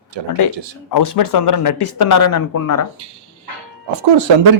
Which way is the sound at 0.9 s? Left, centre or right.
Left.